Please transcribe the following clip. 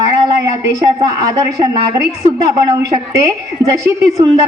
बाळाला या देशाचा आदर्श नागरिक सुद्धा बनवू शकते. जशी ती सुंदर.